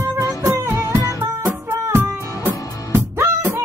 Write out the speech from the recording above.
Everything in my stride. Don't